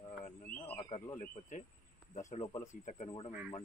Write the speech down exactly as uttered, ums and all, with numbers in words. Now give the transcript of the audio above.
ఆఖరిలో లేకపోతే దసరా లోపల సీతక్కను కూడా మేము.